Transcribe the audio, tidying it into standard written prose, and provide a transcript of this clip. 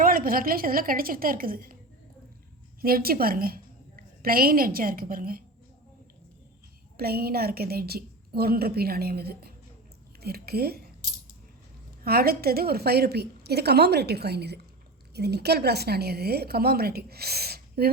பரவாயில்ல, இப்போ சர்க்குலேஷன் இதெல்லாம் கிடச்சிட்டு தான் இருக்குது. இது எட்ஜி பாருங்கள், ப்ளைன் எட்ஜாக இருக்குது பாருங்கள், ப்ளைனாக இருக்குது இந்த எட்ஜி. 1 ருபி நாணயம் இது. இது இருக்குது. அடுத்தது ஒரு 5 ருபி. இது கமாமரேட்டிவ் காயின். இது நிக்கல் பிராஸ் நாணயம். இது கமாமரேட்டிவ்.